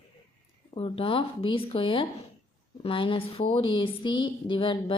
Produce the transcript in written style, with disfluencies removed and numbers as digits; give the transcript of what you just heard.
Root of b square minus 4ac divide by.